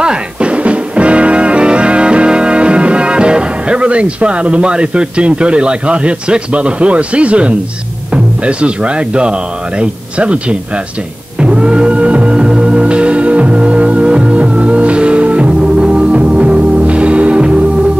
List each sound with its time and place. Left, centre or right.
0.0 s music: right
8.1 s speech: right
11.3 s music: right